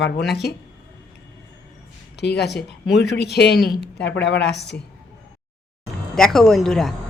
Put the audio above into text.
পারবো নাকি। ঠিক আছে, মুড়ি টুড়ি খেয়ে নিই, তারপরে আবার আসছি। দেখো বন্ধুরা,